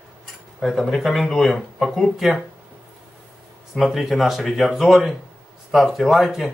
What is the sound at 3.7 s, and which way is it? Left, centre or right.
Speech, centre.